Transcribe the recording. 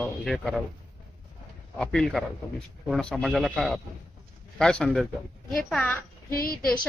हे कराल, अपील कराल तुम्ही पूर्ण समाजाला? काय अपील, काय संदेश द्याल? हे पहा, ही देश.